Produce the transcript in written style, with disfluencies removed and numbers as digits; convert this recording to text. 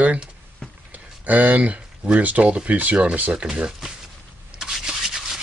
Okay, and reinstall the PCR in a second here.